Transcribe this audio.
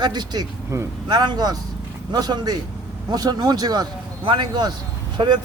District, Narayanganj, Narsingdi, Munshiganj, Manikganj, Shariatpur.